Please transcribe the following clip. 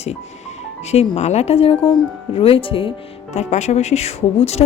সেই মালাটা যেরকম রয়েছে, তার পাশাপাশি সবুজটা।